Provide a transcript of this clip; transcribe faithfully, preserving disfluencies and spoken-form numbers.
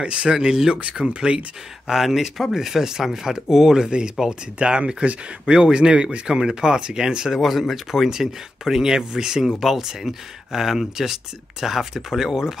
It certainly looks complete, and it's probably the first time we've had all of these bolted down, because we always knew it was coming apart again, so there wasn't much point in putting every single bolt in, um, just to have to pull it all apart.